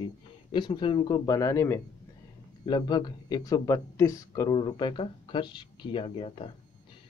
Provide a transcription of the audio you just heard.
इस फिल्म को बनाने में लगभग 132 करोड़ रुपए का खर्च किया गया था।